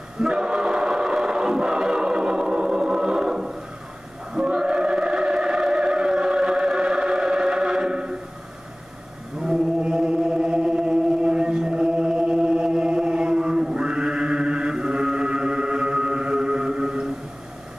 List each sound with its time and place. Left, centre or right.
0.2 s music: centre
4.3 s a sound: centre
9.4 s chant: centre